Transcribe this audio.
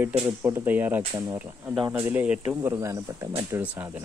Report തയ്യാറാക്കുക എന്ന് പറഞ്ഞാൽ അതാണ് അതിലെ ഏറ്റവും പ്രധാനപ്പെട്ട മറ്റൊരു സാധനം.